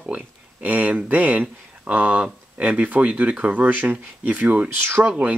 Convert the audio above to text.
And then and before you do the conversion, if you're struggling